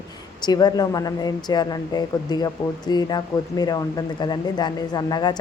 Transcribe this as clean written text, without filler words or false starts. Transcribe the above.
చివర్లో మనం ఏం చేయాలంటే కొద్దిగా పుదీనా కొత్తిమీర ఉంటుంది కదండి, దాన్ని సన్నగా.